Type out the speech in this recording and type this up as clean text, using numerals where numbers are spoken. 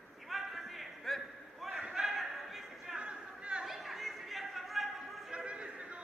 Внимательно здесь. Оля, правильно, руки сейчас. Вниз, вверх, забрать, погрузить.